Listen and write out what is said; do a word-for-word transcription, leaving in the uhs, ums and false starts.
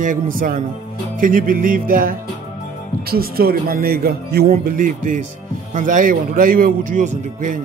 Yekumusana. Can you believe that? True story, my nigga. You won't believe this. Hanzi, aiwa, ndoda iwe kuti uyozondikwenya.